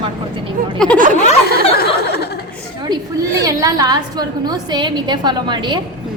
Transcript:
ಮಾಡ್ಕೊಡ್ತೀನಿ ನೋಡಿ. ನೋಡಿ, ಫುಲ್ ಎಲ್ಲ ಲಾಸ್ಟ್ವರೆಗೂ ಸೇಮ್ ಇದೇ ಫಾಲೋ ಮಾಡಿ.